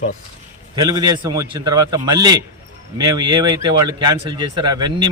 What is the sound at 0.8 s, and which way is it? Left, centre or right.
Speech, centre.